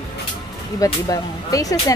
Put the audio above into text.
Iba't ibang places na.